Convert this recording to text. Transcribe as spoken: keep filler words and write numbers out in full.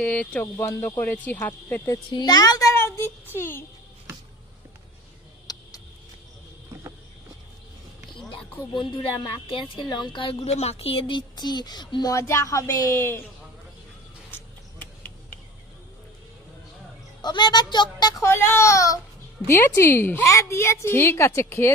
চোখ বন্ধ করেছি, হাত পেতেছি। দাঁড়াও দাঁড়াও দিচ্ছি। দেখো বন্ধুরা, মাকে আজকে লঙ্কার গুঁড়ো মাখিয়ে দিচ্ছি, মজা হবে। ও মা, এবার চোখটা খোলো। দিয়েছি? হ্যাঁ দিয়েছি। ঠিক আছে, খেয়ে।